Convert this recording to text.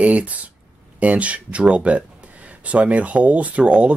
8 inch drill bit. So I made holes through all of